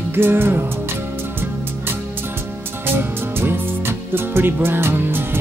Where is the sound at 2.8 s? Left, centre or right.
Right.